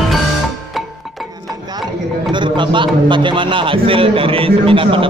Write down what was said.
Menurut Bapak, bagaimana hasil dari seminar pada